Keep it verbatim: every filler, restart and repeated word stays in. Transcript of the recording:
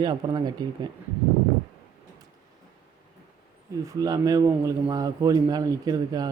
அப்புறம் தான் கட்டியிருப்பேன். இது ஃபுல்லாமே உங்களுக்கு மா கோழி மேலே நிற்கிறதுக்காக.